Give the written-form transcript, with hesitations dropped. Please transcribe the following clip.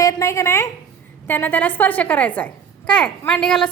येत नाही का नाही, त्यांना त्याला स्पर्श करायचा आहे. काय मांडी घाला.